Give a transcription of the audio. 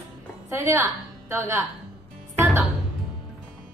それでは動画スタート。